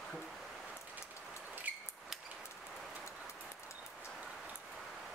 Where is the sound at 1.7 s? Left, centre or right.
Right.